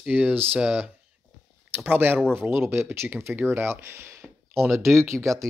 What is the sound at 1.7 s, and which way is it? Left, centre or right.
Speech, right.